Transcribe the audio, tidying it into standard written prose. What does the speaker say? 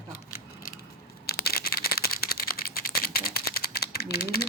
കേട്ടോ. അപ്പോൾ വീഴുന്ന.